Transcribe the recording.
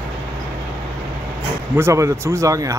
Muss aber dazu sagen, er